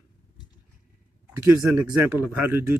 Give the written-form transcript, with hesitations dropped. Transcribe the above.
It gives an example of how to do